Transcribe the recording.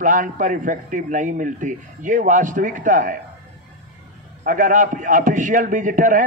Plan पर effective नहीं मिलती। ये वास्तविकता है। अगर आप ऑफिशियल विजिटर हैं।